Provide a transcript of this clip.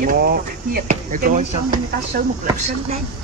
Nhiệt. Cho nên sau này người ta sơn một lớp sơn đen.